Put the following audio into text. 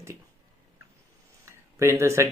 இப்போ இந்த சக்தி.